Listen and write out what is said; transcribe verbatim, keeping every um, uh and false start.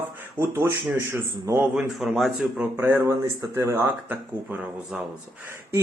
Уточнюючи знову інформацію про перерваний статевий акт та куперову залозу. І